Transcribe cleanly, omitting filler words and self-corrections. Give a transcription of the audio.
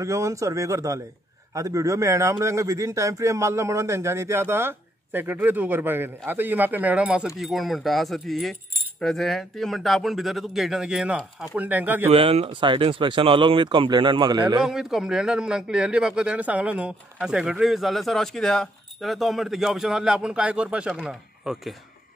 घेवन सर्वे करताले. आतां बीडीओ मेळना म्हणून तांकां within time frame मारलो म्हणून तेंच्यांनी ते आतां सेक्रेटरी थ्रू करपाक गेले. आतां ही म्हाका मॅडम आसा ती कोण म्हणटा आसा ती प्रेजेंट, ती म्हणटा आपूण भितर तुका घेयना, आपूण तांकांच. तुवें site inspection along with complainant मागलेलें? Along with complainant म्हणून क्लियरली म्हाका तेणें सांगलो न्हू. आनी सेक्रेटरी विचारलें सर अशें कित्याक, जाल्यार तो म्हणटा तेगे ऑप्शन आहलें आपूण कांय करपाक शकना. ओके.